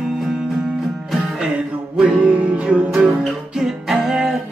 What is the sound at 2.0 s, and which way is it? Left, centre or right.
Music, centre.